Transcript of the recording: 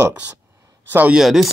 So yeah, this